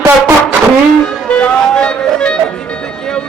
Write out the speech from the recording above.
করছি।